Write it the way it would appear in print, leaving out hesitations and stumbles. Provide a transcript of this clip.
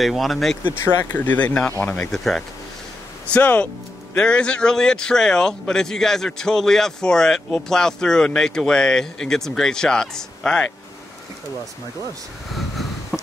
They want to make the trek or do they not want to make the trek? So there isn't really a trail, but if you guys are totally up for it, we'll plow through and make a way and get some great shots. All right. I lost my gloves.